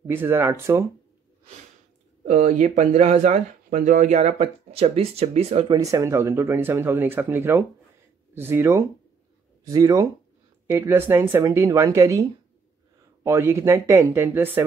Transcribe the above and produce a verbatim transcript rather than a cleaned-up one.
बीस हज़ार आठ सौ, ये पंद्रह हज़ार, पंद्रह और ग्यारह छब्बीस, छब्बीस और twenty seven thousand, तो twenty seven thousand एक साथ में लिख रहा हूँ। Zero zero eight plus nine seventeen, one carry, और ये कितना है ten, ten plus seven.